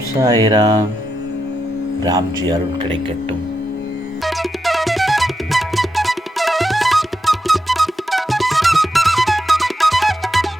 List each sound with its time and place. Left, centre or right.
0.2 s speech: centre
2.0 s speech: centre
4.3 s music: centre